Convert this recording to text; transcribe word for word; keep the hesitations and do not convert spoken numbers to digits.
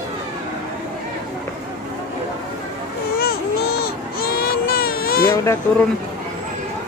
Ya udah turun.